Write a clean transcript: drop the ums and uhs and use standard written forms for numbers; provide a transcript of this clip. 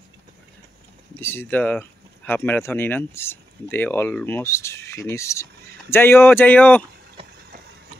This is the half marathon innings. They almost finished. Jayo, Jayo.